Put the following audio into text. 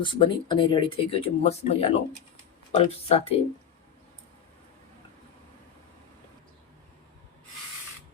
Juice બની અને ready થઈ ગયો છે, મસ્ત મજાનો પલ્પ સાથે.